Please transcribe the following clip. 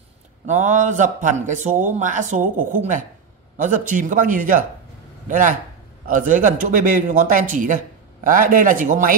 Nó dập hẳn cái số mã số của khung này, nó dập chìm, các bác nhìn thấy chưa? Đây này, ở dưới gần chỗ BB ngón tay em chỉ đây. Đấy, đây là chỉ có máy.